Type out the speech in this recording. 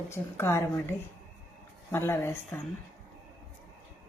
కొంచెం కారం అండి, మళ్ళీ వేస్తాను.